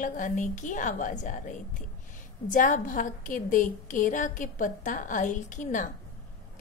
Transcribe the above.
लगाने की आवाज़ आ रही थी। जा भाग के देख, केरा के पत्ता आइल कि ना।